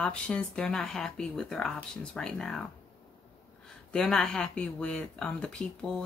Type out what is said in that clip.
Options, they're not happy with their options right now. They're not happy with the people.